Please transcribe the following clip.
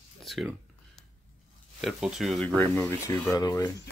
It's a good one. Deadpool 2 is a great movie too, by the way.